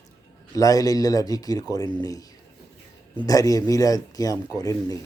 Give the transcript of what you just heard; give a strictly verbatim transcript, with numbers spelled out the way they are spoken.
লা ইলাহা ইল্লাল্লাহ জিকির করেননি, দাঁড়িয়ে মিলাদ কিয়াম করেননি।